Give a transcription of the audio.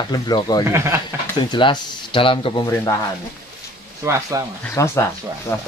Gelem bloko iki. Sing jelas dalam kepemerintahan. Swasta, Mas. Swasta. Swasta.